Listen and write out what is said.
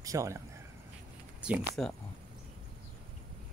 漂亮的景色啊。